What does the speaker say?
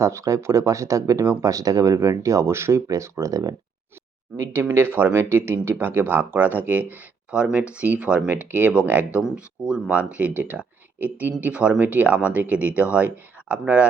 Subscribe করে পাশে থাকবেন এবং পাশে থাকা বেল বাটনটি অবশ্যই প্রেস করে দেবেন। মিড ডে মিলের ফরম্যাটটি তিনটি ভাগে ভাগ করা থাকে, format C, format কে এবং একদম school monthly data. এই তিনটি ফরম্যাটই আমাদেরকে দিতে হয়। আপনারা।